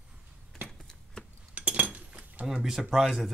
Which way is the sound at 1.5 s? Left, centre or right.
Right.